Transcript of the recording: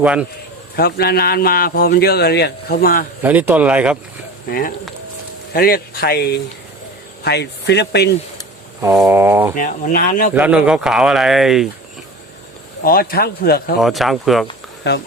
วัน ครับนานๆมาพอมันเยอะก็เรียกเขามา แล้วนี่ต้นอะไรครับ เนี่ยเขาเรียกไผ่ฟิลิปปินส์ อ๋อ เนี่ยมันนานแล้ว แล้วนนขาวๆอะไร อ๋อช้างเผือกครับ อ๋อช้างเผือก ครับ